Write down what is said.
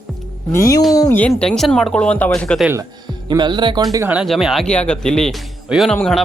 ನೀವು ಏನು ಟೆನ್ಷನ್ ಮಾಡ್ಕೊಳ್ಳುವಂಥ ಅವಶ್ಯಕತೆ ಇಲ್ಲ. ನಿಮ್ಮೆಲ್ಲರ ಅಕೌಂಟಿಗೆ ಹಣ ಜಮೆ ಆಗೇ ಆಗತ್ತೆ. ಇಲ್ಲಿ ಅಯ್ಯೋ ನಮ್ಗೆ ಹಣ.